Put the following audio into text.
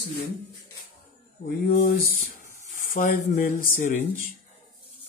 Insulin, we use 5 ml syringe.